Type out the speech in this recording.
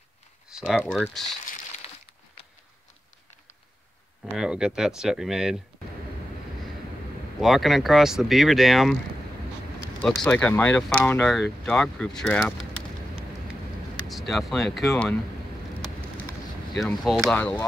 So that works. All right, we'll get that set remade. Walking across the beaver dam, looks like I might have found our dog-proof trap. It's definitely a coon. Get him pulled out of the water.